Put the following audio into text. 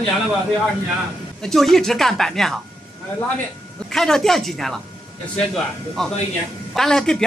年了吧？对，20年了。就一直干板面哈。拉面。开这店几年了？时间短，不到一年。原来给别。